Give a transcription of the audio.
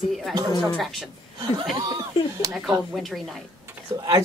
There was no traction on that cold wintry night. So I